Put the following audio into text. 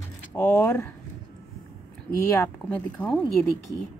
और ये आपको मैं दिखाऊं, ये देखिए।